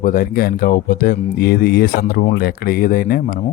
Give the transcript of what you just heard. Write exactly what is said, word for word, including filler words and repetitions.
ఆయనకి, ఆయనకి అవ్వకపోతే ఏది ఏ సందర్భంలో ఎక్కడ ఏదైనా మనము.